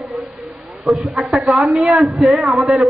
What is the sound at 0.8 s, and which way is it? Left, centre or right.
A man's voice, centre.